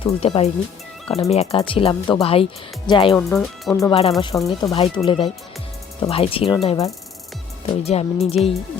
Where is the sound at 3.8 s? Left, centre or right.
Left.